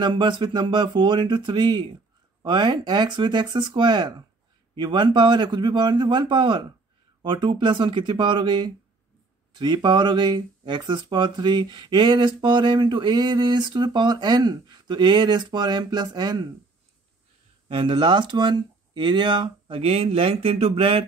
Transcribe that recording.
Numbers with number 4 into 3 and x with x square. ये 1 power है, कुछ भी पावर नहीं तो 1 पावर, और 2 प्लस 1 कितनी पावर हो गई, 3 पावर हो गई, x power 3, a raised power m into a raised to the power n, तो a raised power m plus n. And the last one, area, again length into breadth.